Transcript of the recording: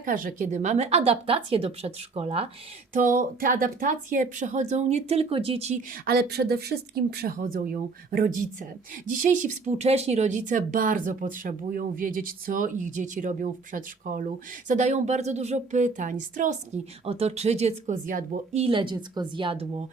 Że kiedy mamy adaptację do przedszkola, to te adaptacje przechodzą nie tylko dzieci, ale przede wszystkim przechodzą ją rodzice. Dzisiejsi współcześni rodzice bardzo potrzebują wiedzieć, co ich dzieci robią w przedszkolu. Zadają bardzo dużo pytań z troski o to, czy dziecko zjadło, ile dziecko zjadło.